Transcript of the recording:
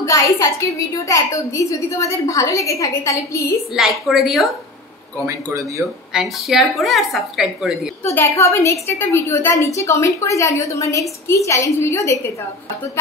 Guys, আজকের ভিডিওটা এত অবধি। যদি তোমাদের ভালো লেগে থাকে তাহলে প্লিজ লাইক করে দিও, কমেন্ট করে দিও এন্ড শেয়ার করে আর সাবস্ক্রাইব করে দিও। তো দেখা হবে নেক্সট একটা ভিডিওতে। আর নিচে কমেন্ট করে জানিও তোমরা নেক্সট কি চ্যালেঞ্জ ভিডিও দেখতে চাও। তো।